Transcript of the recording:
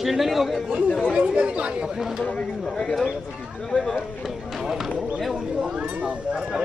Shield नहीं दोगे?